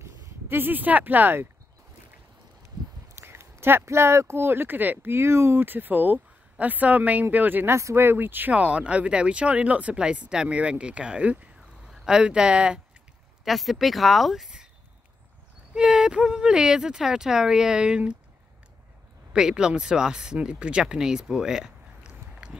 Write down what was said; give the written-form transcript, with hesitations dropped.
This is Taplow. Taplow Court, look at it, beautiful. That's our main building. That's where we chant over there. We chant in lots of places down Renge-kyo. Over there, that's the big house. Yeah, probably is a Tartarian. But it belongs to us, and the Japanese bought it.